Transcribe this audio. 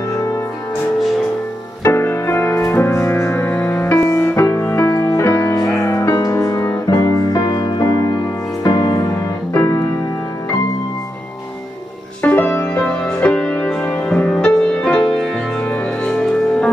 (no speech)